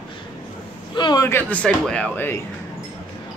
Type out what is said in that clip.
Oh, we'll get the Segway out, eh?